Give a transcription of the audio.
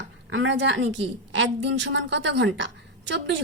আমরা জানি কি একদিন সমান কত ঘন্টা? 24।